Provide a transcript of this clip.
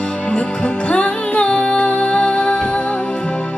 Na khuakhannak.